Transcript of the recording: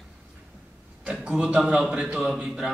Tak Kubo tam hral preto, aby práve